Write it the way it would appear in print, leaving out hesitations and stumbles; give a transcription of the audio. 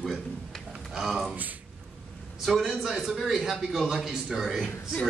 With. So it ends, it's a very happy-go-lucky story, sort